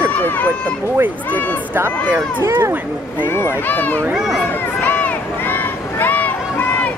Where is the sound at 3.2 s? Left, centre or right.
Left.